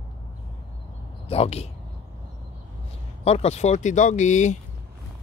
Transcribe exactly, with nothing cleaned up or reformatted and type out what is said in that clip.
Doggy. Farkas Folti Doggy.